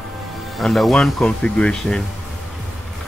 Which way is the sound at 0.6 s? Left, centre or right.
Centre.